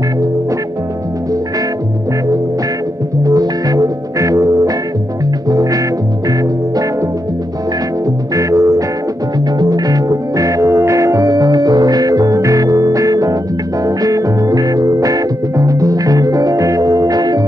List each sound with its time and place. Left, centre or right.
3.3 s music: right
8.4 s music: right